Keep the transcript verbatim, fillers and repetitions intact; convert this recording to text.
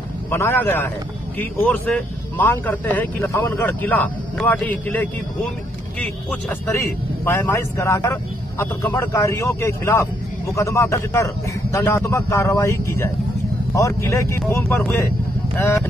बनाया गया है की ओर से मांग करते हैं कि लखावनगढ़ किला नवाडीह किले की भूमि की उच्च स्तरीय पैमाइश कराकर अतिक्रमणकारियों के खिलाफ मुकदमा दर्ज कर दंडात्मक कार्रवाई की जाए और किले की भूमि पर हुए।